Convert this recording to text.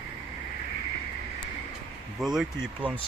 Великий планшет.